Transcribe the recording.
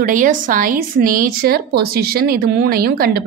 உடைய size, nature, position இது மூணையும் கண்டுபிடிக்கணும்.